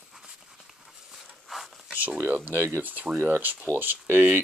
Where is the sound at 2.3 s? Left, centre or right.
Right.